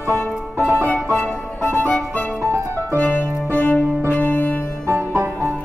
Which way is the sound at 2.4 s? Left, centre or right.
Right.